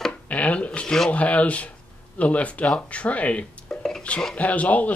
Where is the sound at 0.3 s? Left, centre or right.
Centre.